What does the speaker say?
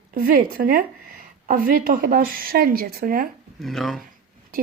Wy, co nie? A wy to chyba wszędzie, co nie? No.